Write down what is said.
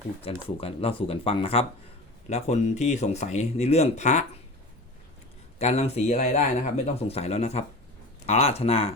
พูดกันสู่กันเล่าสู่กันฟังนะครับ และคนที่สงสัยในเรื่องพระ การรังสีอะไรได้นะครับ ไม่ต้องสงสัยแล้วนะครับ อาราธนา